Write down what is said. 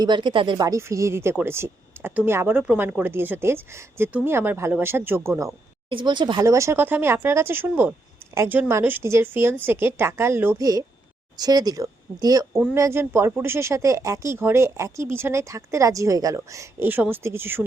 পরিবারকে তাদের বাড়ি ফিরিয়ে দিতে করেছি। আর তুমি আবারও প্রমাণ করে দিয়েছো তেজ, যে তুমি আমার ভালোবাসার যোগ্য নও। তেজ বলছে, ভালোবাসার কথা আমি আপনার কাছে শুনবো? একজন মানুষ নিজের ফিয়ন্সেকে টাকার লোভে ছেড়ে দিল, দিয়ে অন্য একজন পরপুরুষের সাথে একই ঘরে একই বিছানায় থাকতে রাজি হয়ে গেল। এই সমস্ত কিছু শুনে।